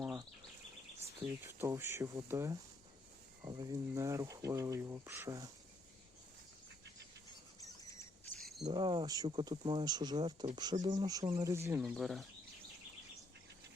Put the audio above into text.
Стоїть в товщі води, але він не рухливий вообще. Да, щука тут має що жерти. Взагалі дивно, що вона резину бере.